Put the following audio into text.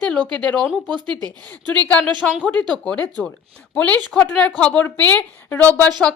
লোকেদের অনুপস্থিতিতে চুরিকাণ্ড সংঘটিত করে চোর। পুলিশ ঘটনার খবর পেয়ে রোববার।